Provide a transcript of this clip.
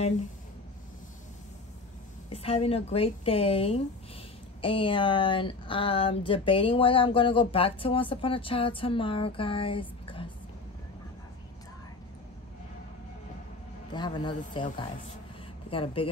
Is having a great day. And I'm debating whether I'm going to go back to Once Upon a Child tomorrow, guys, because I'm a retard. They have another sale, guys. They got a bigger